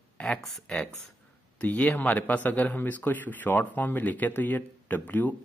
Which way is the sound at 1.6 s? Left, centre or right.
Left.